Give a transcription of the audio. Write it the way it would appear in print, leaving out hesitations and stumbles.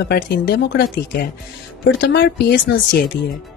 Partinë Demokratike për të marrë pjesë në zgjedhje.